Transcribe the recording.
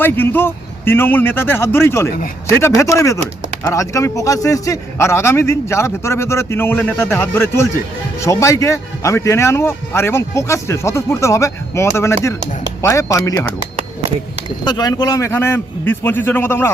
কিন্তু তৃণমূল নেতাদের হাত ধরেই চলে, সেটা ভেতরে ভেতরে। আর আজকে আমি প্রকাশ্যে এসেছি, আর আগামী দিন যারা ভেতরে ভেতরে তৃণমূলের নেতাদের হাত ধরে চলছে সবাইকে আমি টেনে আনবো, আর এবং প্রকাশ্যে স্বতঃস্ফূর্তভাবে মমতা ব্যানার্জির পায়ে পা মিলিয়ে হাঁটবো। জয়েন করলাম এখানে 20-25 জনের মতো আমরা।